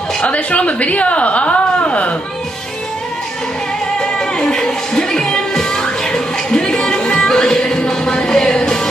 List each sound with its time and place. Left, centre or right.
0.2 s a woman's voice: left
4.0 s music: centre